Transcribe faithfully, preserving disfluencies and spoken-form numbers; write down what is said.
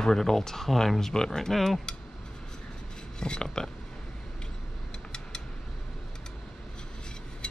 It at all times, but right now, I've got that.